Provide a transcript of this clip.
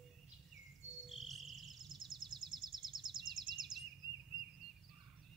(no speech)